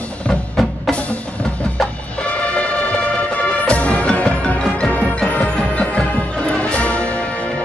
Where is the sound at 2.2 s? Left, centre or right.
Centre.